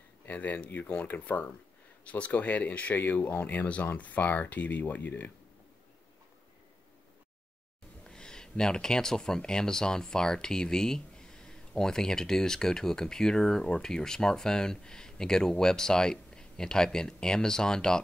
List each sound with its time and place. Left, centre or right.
0.3 s speech: left
0.7 s speech: left
1.0 s speech: left
2.0 s speech: left
8.0 s speech: centre